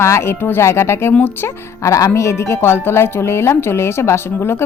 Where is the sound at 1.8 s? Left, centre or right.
Left.